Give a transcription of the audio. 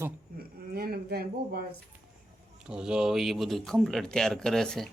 એને બધાને બહુ ભાવે છે. તો જો હવે એ બધું કમ્પ્લીટ તૈયાર કરે છે.